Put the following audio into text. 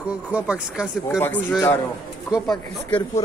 Chłopak z kasy w Chłopak z Carrefourze. gitarą. Chłopak z Carrefoura.